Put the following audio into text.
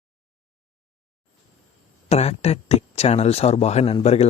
Tractor tech channel சார்பாக நண்பர்கள்.